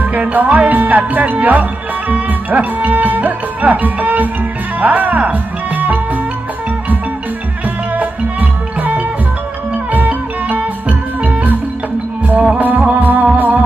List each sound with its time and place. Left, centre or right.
0.0 s music: right
4.8 s speech: right
7.9 s music: right